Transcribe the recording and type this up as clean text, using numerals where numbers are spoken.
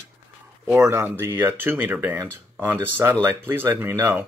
or on the 2 meter band on this satellite, please let me know.